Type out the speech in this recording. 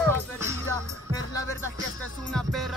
Perdida. Es la verdad que esta es una perra.